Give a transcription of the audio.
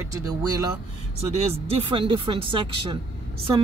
To the Whaler. So there's different section. Some.